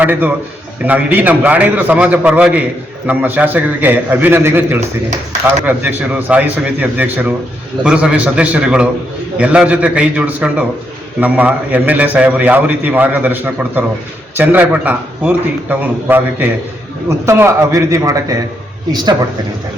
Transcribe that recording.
ಮಾಡಿದ್ದು ನಾವು ಇಡೀ ನಮ್ಮ ಗಾಣಿಗರ ಸಮಾಜ ಪರವಾಗಿ ನಮ್ಮ ಶಾಸಕರಿಗೆ ಅಭಿನಂದನೆ ತಿಳಿಸ್ತೀನಿ. ಹಾಗೂ ಅಧ್ಯಕ್ಷರು, ಸ್ಥಾಯಿ ಸಮಿತಿ ಅಧ್ಯಕ್ಷರು, ಪುರಸಭೆ ಸದಸ್ಯರುಗಳು ಎಲ್ಲರ ಜೊತೆ ಕೈ ಜೋಡಿಸ್ಕೊಂಡು ನಮ್ಮ MLA ಸಾಹೇಬರು ಯಾವ ರೀತಿ ಮಾರ್ಗದರ್ಶನ ಕೊಡ್ತಾರೋ, ಚನ್ನರಾಯಪಟ್ಟಣ ಪೂರ್ತಿ ಟೌನ್ ಭಾಗಕ್ಕೆ ಉತ್ತಮ ಅಭಿವೃದ್ಧಿ ಮಾಡೋಕ್ಕೆ ಇಷ್ಟಪಡ್ತೇನೆ.